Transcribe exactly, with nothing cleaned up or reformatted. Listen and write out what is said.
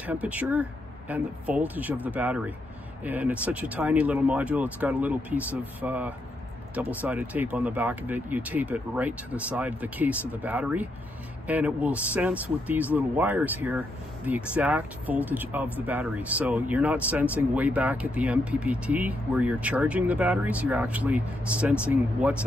Temperature and the voltage of the battery. And it's such a tiny little module. It's got a little piece of uh, double-sided tape on the back of it. You tape it right to the side of the case of the battery, and it will sense with these little wires here the exact voltage of the battery. So you're not sensing way back at the M P P T where you're charging the batteries, you're actually sensing what's